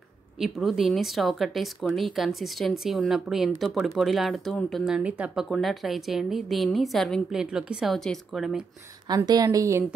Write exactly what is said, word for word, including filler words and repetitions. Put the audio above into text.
ఇప్పుడు దీన్ని స్టవ్ కట్టేసుకోండి. ఈ కన్సిస్టెన్సీ ఉన్నప్పుడు ఎంతో పొడి పొడిలాడుతూ ఉంటుందండి. తప్పకుండా ట్రై చేయండి. దీన్ని సర్వింగ్ ప్లేట్లోకి సర్వ్ చేసుకోవడమే, అంతే అండి. ఎంతో.